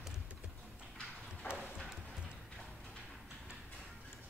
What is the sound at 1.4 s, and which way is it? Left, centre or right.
Clip-clop, right.